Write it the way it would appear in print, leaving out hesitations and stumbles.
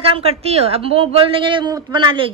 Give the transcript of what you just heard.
काम करती हो, अब मुंह बोल देंगे मुंह बना लेगी।